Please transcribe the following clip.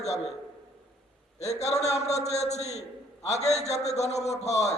যাবে। এই কারণে আমরা চেয়েছি আগেই যাতে গণভোট হয়।